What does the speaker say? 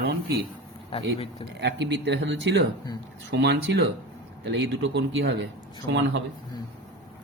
কি? একই বৃত্তের। একই বৃত্তের ব্যাসার্ধ ছিল, সমান ছিল, তাহলে এই দুটো কোণ কি হবে? সমান হবে।